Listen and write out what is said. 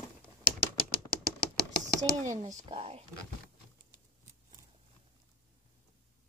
Sand in the sky.